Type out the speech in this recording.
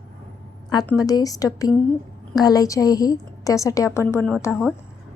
आतमध्ये स्टफिंग घालायची आहे ही, त्यासाठी आपण बनवत आहोत.